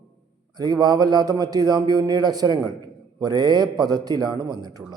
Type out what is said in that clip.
അല്ലെങ്കിൽ വാവല്ലാത്ത മറ്റ് ഇദ്ഗാം ബിഗുന്നയുടെ അക്ഷരങ്ങൾ ഒരേ പദത്തിലാണ് വന്നിട്ടുള്ളത്.